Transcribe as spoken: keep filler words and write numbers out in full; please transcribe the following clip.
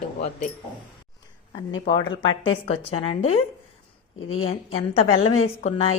పోద్ది. అన్ని పౌడర్లు పట్టేసుకొచ్చానండి. ఇది ఎంత బెల్లం వేసుకున్నా.